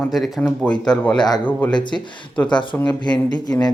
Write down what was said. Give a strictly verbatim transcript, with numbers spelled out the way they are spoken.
আমাদের এখানে বৈতাল বলে, আগেও বলেছি। তো তার সঙ্গে ভেন্ডি কিনে।